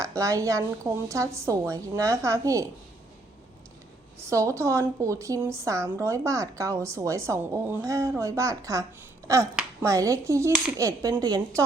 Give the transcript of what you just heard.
ลายยันคมชัดสวยนะคะพี่ โสธรปู่ทิม 300 บาทเก่าสวย 2 องค์ 500 บาทค่ะ อ่ะ หมายเลขที่ 21 เป็นเหรียญจ